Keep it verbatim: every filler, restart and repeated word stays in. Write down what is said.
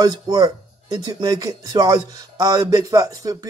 Work into making straws out of big fat sloopy.